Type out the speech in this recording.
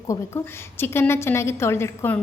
ಚಿಕನ್ನ ಚೆನ್ನಾಗಿ ತೊಳೆದಿಟ್ಕೊಂಡು.